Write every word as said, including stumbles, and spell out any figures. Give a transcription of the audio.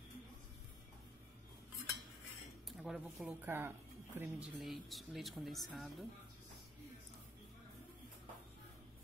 Agora eu vou colocar o creme de leite, leite condensado.